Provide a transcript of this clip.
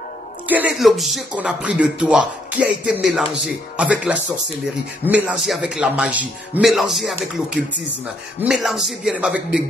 Quel est l'objet qu'on a pris de toi qui a été mélangé avec la sorcellerie, mélangé avec la magie, mélangé avec l'occultisme, mélangé bien aimé avec des